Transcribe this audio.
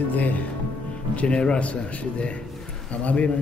De generoasă și de amabilă.